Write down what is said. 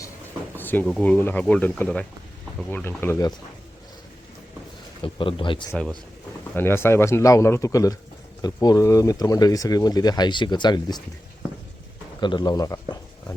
शिंग घोळून हा golden colour आहे, हा गोल्डन कलर द्यायचा आणि परत धुवायचं साहेबास. आणि या साहेबासनी लावणार होतो कलर, तर पोरं मित्रमंडळी सगळी म्हणली ते हाय शिंग चांगली दिसते, कलर लावू नका. आणि